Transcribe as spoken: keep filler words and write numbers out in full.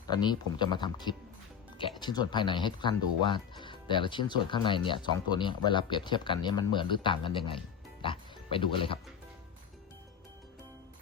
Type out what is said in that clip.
ตอนนี้ผมจะมาทำคลิป แกะชิ้นส่วนภายในให้ทุกท่านดูว่า แต่ละชิ้นส่วนข้างในเนี่ยสองตัวนี้เวลาเปรียบเทียบกันเนี่ยมันเหมือนหรือต่างกันยังไงนะไปดูกันเลยครับ